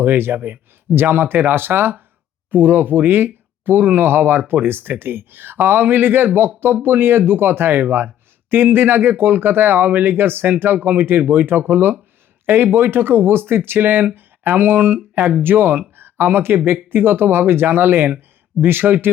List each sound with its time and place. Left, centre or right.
0.0 s speech: right
16.0 s a sound: right
16.9 s speech: right